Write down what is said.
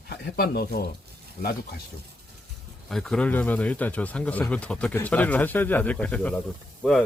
햇반 넣어서 라죽 가시죠. 아니 그러려면 일단 저 삼겹살부터 어떻게 처리를 하셔야지 않을까요? 가시죠, 라죽. 뭐야?